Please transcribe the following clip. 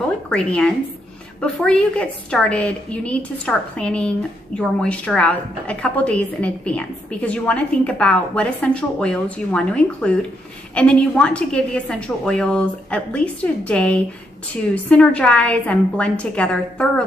Ingredients. Before you get started, you need to start planning your MoistureOut a couple days in advance because you want to think about what essential oils you want to include, and then you want to give the essential oils at least a day to synergize and blend together thoroughly.